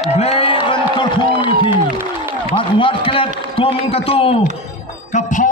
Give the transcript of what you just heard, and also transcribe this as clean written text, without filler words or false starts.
Blei un kyrkhu ïa phi. Bad wat klet kum kato ka